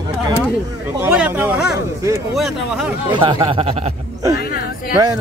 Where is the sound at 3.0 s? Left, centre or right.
Right.